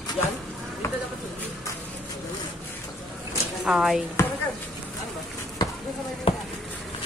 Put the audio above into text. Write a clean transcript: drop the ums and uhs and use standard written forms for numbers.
Ay.